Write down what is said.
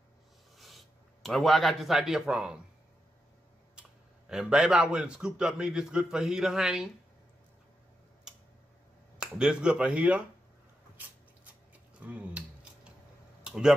That's where I got this idea from. And baby, I went and scooped up me this good fajita, honey. This good fajita. The